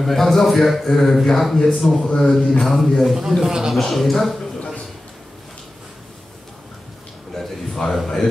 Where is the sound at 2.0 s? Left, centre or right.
Left.